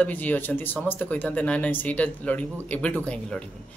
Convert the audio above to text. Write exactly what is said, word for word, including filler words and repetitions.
ବି ଯିଏ ଅଛନ୍ତି, ସମସ୍ତେ କହିଥାନ୍ତେ, ନାଇଁ ନାଇଁ, ସେଇଟା ଲଢ଼ିବୁ, ଏବେଠୁ କାହିଁକି ଲଢ଼ିବୁନି?